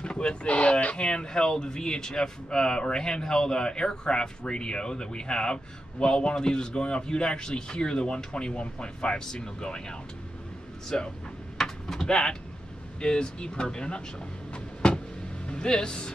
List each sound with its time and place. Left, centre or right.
0.0 s speech: left
11.5 s vehicle: centre
13.0 s speech: left
14.5 s a sound: left
15.4 s speech: left